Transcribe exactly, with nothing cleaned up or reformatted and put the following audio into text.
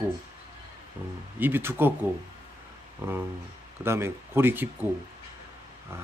어, 잎이 두껍고, 어, 그 다음에 골이 깊고.